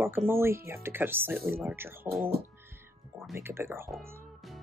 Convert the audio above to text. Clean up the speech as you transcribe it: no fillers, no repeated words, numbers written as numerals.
Guacamole, you have to cut a slightly larger hole or make a bigger hole.